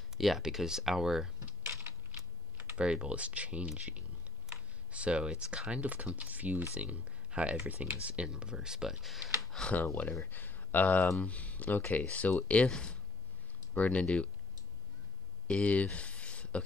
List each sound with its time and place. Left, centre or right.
0.2 s speech: centre
1.6 s typing: right
2.7 s speech: centre
4.5 s computer keyboard: centre
5.7 s speech: right; by 9.6 s centre
10.2 s speech: left
12.6 s speech: centre
13.7 s speech: left
15.4 s a sound: left